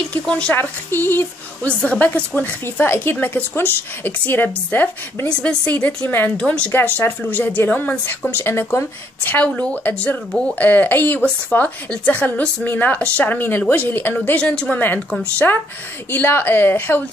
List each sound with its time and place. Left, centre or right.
0.1 s a woman's voice: centre
0.6 s a woman's voice: left
1.8 s a woman's voice: left
2.6 s a woman's voice: left
5.3 s a woman's voice: centre
6.7 s a woman's voice: left
15.3 s a woman's voice: left